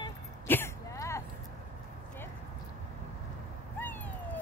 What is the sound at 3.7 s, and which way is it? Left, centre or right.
Cat, centre.